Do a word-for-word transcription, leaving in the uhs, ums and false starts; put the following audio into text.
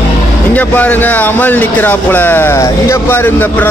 இங்க பாருங்க அமல் நிக்கிறா போல. இங்க பாருங்க.